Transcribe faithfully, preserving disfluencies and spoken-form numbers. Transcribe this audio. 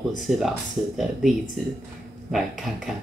或是老师的例子来看看。